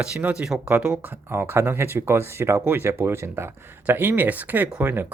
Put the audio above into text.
시너지 효과도 가능해질 것이라고 이제 보여진다. 자, 이미 SK코인은